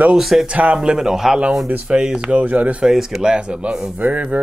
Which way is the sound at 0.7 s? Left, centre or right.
Right.